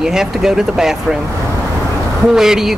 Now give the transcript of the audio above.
You have to go to the bathroom. Where do you